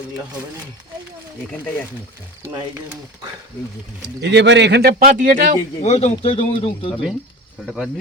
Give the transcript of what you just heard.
হবে না। এখানটাই এক মুখটা। না, এই যে মুখ। এই যে এবারে এখানটা পাতি এটা। ওই তো মুখ, ওই তো মুখ, ওই তো মুখ, ওই তো। ওটা পাতবি।